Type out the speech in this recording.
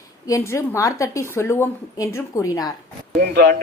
என்று மார்த்தட்டி சொல்லுவோம் என்றும் கூறினார். 3 ஆண்டு.